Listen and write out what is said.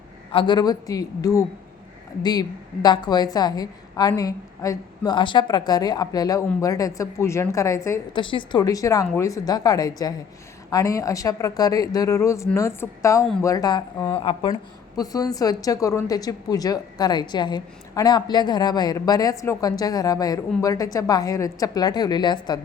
अगरबत्ती, धूप, दीप दाखवायचा आहे आणि अशा प्रकारे आपल्याला उंबरठ्याचं पूजन करायचं आहे. तशीच थोडीशी रांगोळीसुद्धा काढायची आहे. आणि अशा प्रकारे दररोज न चुकता उंबरठा आपण पुसून स्वच्छ करून त्याची पूजा करायची आहे. आणि आपल्या घराबाहेर, बऱ्याच लोकांच्या घराबाहेर उंबरठ्याच्या बाहेरच चपला ठेवलेल्या असतात.